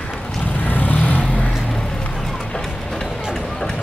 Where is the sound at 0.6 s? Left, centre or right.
Left.